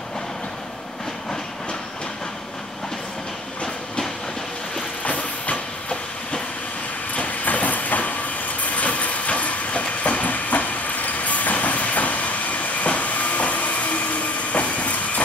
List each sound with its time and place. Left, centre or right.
5.0 s train: left
7.4 s train: left